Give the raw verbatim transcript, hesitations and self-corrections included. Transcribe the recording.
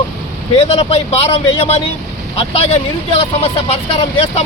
పేదలపై భారం వేయమని, అట్లాగే నిరుద్యోగ సమస్య పరిష్కారం చేస్తాం.